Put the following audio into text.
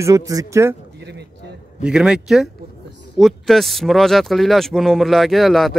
132 22 30 murojaat qilinglar ushbu nomerlarga.